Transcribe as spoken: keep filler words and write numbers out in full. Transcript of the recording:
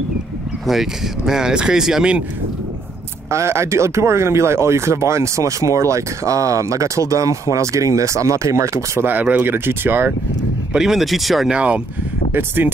Like, man, it's crazy. I mean, I, I do. Like, people are gonna be like, oh, you could have bought so much more. Like, um, like I told them when I was getting this, I'm not paying markups for that. I'd rather go get a G T R. But even the G T R now, it's the